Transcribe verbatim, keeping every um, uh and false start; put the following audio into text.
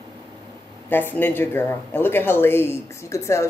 That's Ninja Girl. And look at her legs. You could tell.